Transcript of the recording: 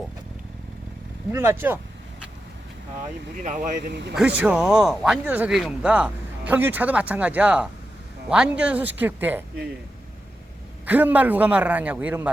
물 맞죠? 아, 이 물이 나와야 되는 게 그렇죠. 완전수 되는 겁니다. 경유차도 마찬가지야. 완전수 시킬 때 예, 예. 그런 말 누가 말을 하냐고 이런 말.